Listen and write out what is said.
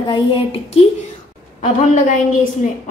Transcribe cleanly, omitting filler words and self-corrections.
लगाई है टिक्की। अब हम लगाएंगे इसमें।